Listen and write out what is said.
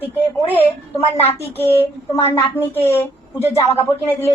করে তোমার নাতিকে, তোমার নাতনিকে পুজোর জামা কাপড় কিনে দিলে।